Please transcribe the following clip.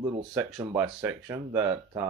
Little section by section that